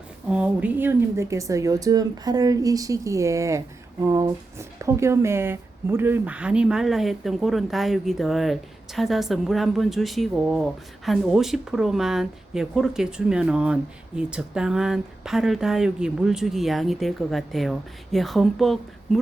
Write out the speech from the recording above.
우리 이웃님들께서 요즘 8월 이 시기에 폭염에 물을 많이 말라 했던 그런 다육이들 찾아서 물 한번 주시고 한 50%만 예, 그렇게 주면은 이 적당한 8월 다육이 물 주기 양이 될 것 같아요. 예, 흠뻑.